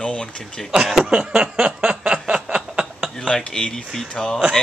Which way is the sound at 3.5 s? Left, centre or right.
Centre.